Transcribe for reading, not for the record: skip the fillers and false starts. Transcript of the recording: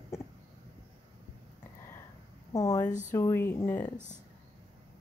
Oh, sweetness.